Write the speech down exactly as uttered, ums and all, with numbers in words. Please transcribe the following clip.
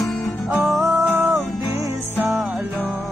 Oh, di salon.